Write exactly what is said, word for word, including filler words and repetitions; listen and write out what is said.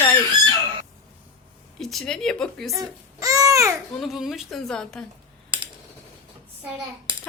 Ay. İçine niye bakıyorsun? Onu bulmuştun zaten. Sarı.